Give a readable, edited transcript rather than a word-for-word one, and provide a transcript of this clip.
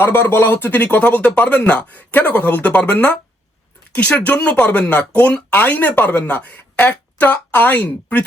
বারবার বলা হচ্ছে তিনি কথা বলতে পারবেন না। কেন কথা বলতে পারবেন না? কিসের জন্য পারবেন না? কোন আইনে পারবেন না? একটা আইন।